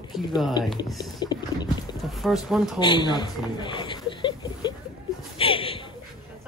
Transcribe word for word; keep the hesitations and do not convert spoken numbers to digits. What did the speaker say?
You guys. The first one told me not to.